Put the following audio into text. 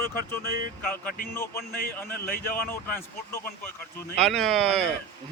કોઈ ખર્ચો નહીં, કટિંગનો પણ નહીં અને લઈ જવાનો ટ્રાન્સપોર્ટનો પણ કોઈ ખર્ચો નહીં. અને.